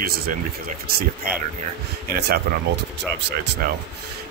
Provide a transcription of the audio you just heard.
Fuses in because I can see a pattern here, and it's happened on multiple job sites now.